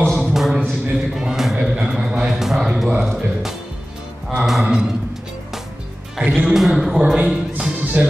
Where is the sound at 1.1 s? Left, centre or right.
Centre.